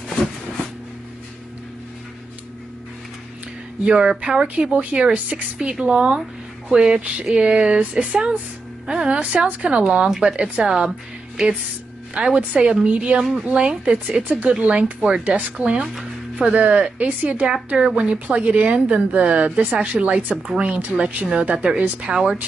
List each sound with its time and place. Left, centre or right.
3.8 s a woman's voice: centre
12.4 s a woman's voice: right
15.7 s speech: centre
16.3 s a woman's voice: right